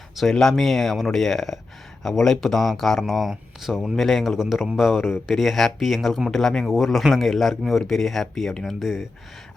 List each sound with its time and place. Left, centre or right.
0.2 s a man's voice: centre
6.7 s speech: centre